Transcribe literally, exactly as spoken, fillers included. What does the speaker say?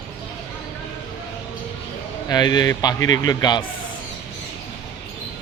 এই যে পাখির এগুলো গাছ।